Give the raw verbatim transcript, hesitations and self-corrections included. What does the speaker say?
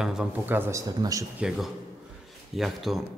Chciałem wam pokazać tak na szybkiego, jak to.